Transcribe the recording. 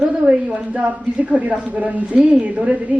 브로드웨이 원작 뮤지컬이라서 그런지 노래들이.